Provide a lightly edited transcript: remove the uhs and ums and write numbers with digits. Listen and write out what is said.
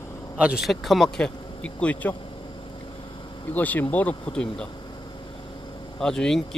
아주 새카맣게 익고 있죠? 이것이 머루포도입니다. 아주 인기.